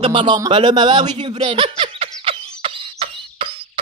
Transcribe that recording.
Paloma. Paloma abajo y sin freno.